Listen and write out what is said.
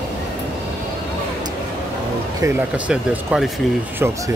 Okay, like I said, there's quite a few shops here.